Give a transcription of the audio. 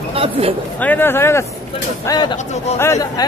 ありがとうございます。ありがとうございます。ありがとう。